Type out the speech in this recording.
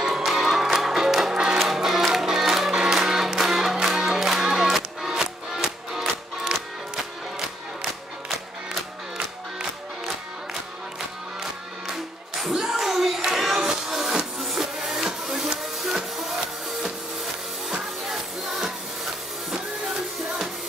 Blow me out.